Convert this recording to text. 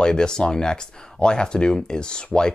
Play this song next. All I have to do is swipe.